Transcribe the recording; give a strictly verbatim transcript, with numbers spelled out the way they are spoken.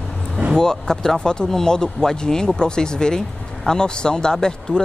Vou capturar uma foto no modo wide angle para vocês verem a noção da abertura.